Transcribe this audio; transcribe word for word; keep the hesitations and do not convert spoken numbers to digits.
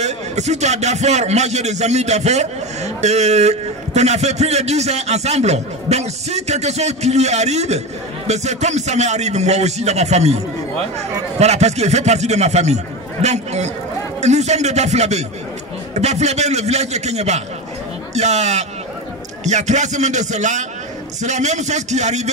Surtout à Dafor, moi j'ai des amis Dafor et qu'on a fait plus de dix ans ensemble. Donc si quelque chose qui lui arrive, ben c'est comme ça m'arrive moi aussi dans ma famille. Voilà, parce qu'il fait partie de ma famille. Donc nous sommes de Bafoulabé. Bafoulabé, le village de Kenyaba. Il y a, il y a trois semaines de cela, c'est la même chose qui est arrivée.